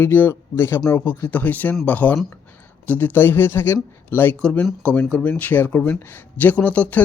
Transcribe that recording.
Video দেখে আপনারা উপকৃত হয়েছেন বা হন, যদি তাই হয়ে থাকেন লাইক করবেন, কমেন্ট করবেন, শেয়ার করবেন। যে কোনো তথ্যের।